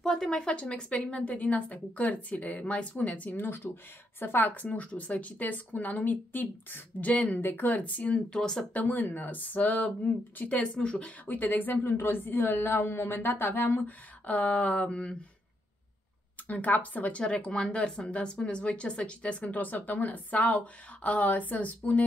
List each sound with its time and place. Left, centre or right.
0.0 s speech: centre
0.5 s speech: left
3.3 s speech: left
4.2 s a woman's voice: left
8.4 s speech: centre
8.7 s a woman's voice: left
11.2 s speech: left
13.8 s speech: left
16.4 s speech: left
17.2 s speech: left
19.4 s speech: left